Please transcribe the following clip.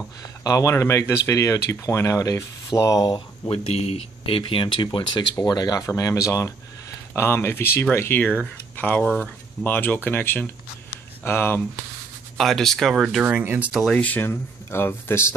I wanted to make this video to point out a flaw with the APM 2.6 board I got from Amazon. If you see right here, power module connection, I discovered during installation of this.